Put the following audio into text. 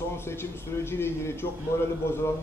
Son seçim süreciyle ilgili çok morali bozulan.